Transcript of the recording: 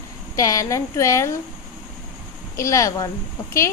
10 and 12, 11. Okay.